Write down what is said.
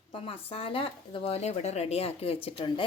അപ്പം മസാല ഇതുപോലെ ഇവിടെ റെഡിയാക്കി വെച്ചിട്ടുണ്ട്.